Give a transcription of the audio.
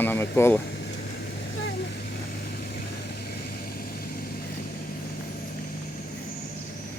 Пана Микола.